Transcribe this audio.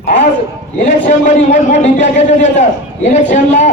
आज इलेक्शन मध्ये मोठमोठी पॅकेज देतात इलेक्शनला.